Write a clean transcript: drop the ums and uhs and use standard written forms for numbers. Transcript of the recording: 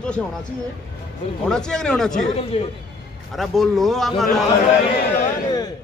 से होना चाहिए, होना चाहिए कि नहीं होना चाहिए? अरे बोल लो।